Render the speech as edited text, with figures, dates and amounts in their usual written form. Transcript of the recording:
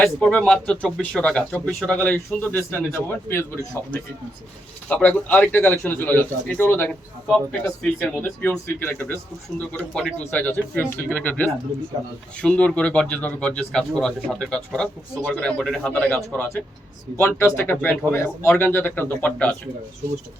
Price পড়বে মাত্র 2400 টাকা। 2400 টাকা এই সুন্দর ড্রেসটা নিতে পারবেন PS boutique shop থেকে। তারপর এখন আরেকটা কালেকশনে চলে যাচ্ছে। এটা হলো দেখেন সফট একটা সিল্কের মধ্যে পিওর সিল্কের একটা ড্রেস, খুব সুন্দর করে 42 সাইজ আছে, পিওর সিল্কের একটা ড্রেস, সুন্দর করে গর্জিয়াস ভাবে গর্জিয়াস কাজ করা আছে, সাথে কাজ করা, খুব সুপার করে এমব্রয়ডারি হাতারে কাজ করা আছে। কন্ট্রাস্ট একটা প্যান্ট হবে এবং অর্গানজার একটা দোপাট্টা আছে।